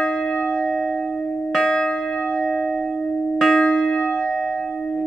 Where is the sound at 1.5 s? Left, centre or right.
Centre.